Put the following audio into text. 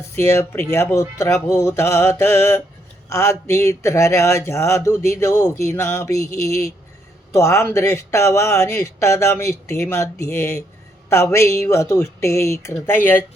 പ്രിയപുത്രഭൂതാത് ആഗ്നീധ്രരാജാദുദിതോ he നാഭിഃ ത്വാം ദൃഷ്ടവാനിഷ്ടതമിഷ്ടിമധ്യേ തവൈവ തുഷ്ടേ കൃതയ.